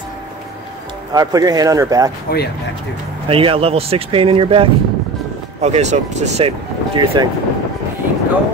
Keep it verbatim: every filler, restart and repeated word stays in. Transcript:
All right, put your hand on her back. Oh yeah, back too. And you got level six pain in your back? Okay, so just say, do your thing. Pain go.